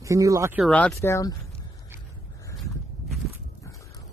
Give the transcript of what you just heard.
Can you lock your rods down?